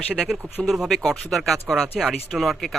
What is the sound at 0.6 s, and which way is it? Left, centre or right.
Speech, centre.